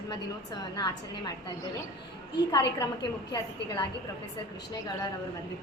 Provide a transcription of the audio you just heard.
ಜನ್ಮ ದಿನೋತ್ಸವವನ್ನು ಆಚರಣೆ ಮಾಡ್ತಾ ಇದ್ದೇವೆ. ಈ ಕಾರ್ಯಕ್ರಮಕ್ಕೆ ಮುಖ್ಯ ಅತಿಥಿಗಳಾಗಿ ಪ್ರೊಫೆಸರ್ ಕೃಷ್ಣೇಗೌಡರವರು ಬಂದಿದ್ದಾರೆ.